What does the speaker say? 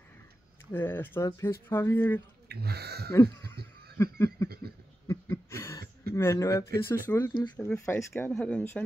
Jeg er stadig pisse påvirket. Men nu er jeg pisse sulten, så jeg vil faktisk gerne have den.